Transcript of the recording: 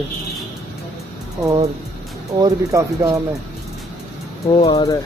और भी काफ़ी काम है, वो आ रहा है।